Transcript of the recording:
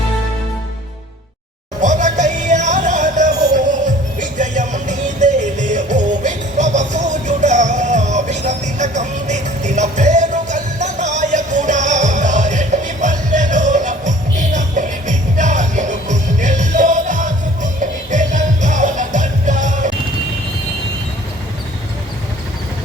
కొరకయ్యారాటము విజయం నీదేలే ఓ విప్లవ సూర్యుడా, వీరతిలకం దిద్దిన పేరు గల్ల నాయకుడా, రెడ్డి పల్లెలోన పుట్టిన పులి బిడ్డ, నిన్ను గుండెల్లో దాచుకుంది తెలంగాణ గడ్డ.